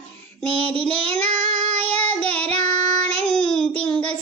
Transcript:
നേരിലെ നായകരാണൻ തിങ്കൾ.